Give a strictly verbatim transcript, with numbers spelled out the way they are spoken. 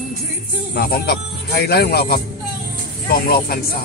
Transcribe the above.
มาพร้อมกับไฮไลท์ของเราครับ กล้องรอบคัน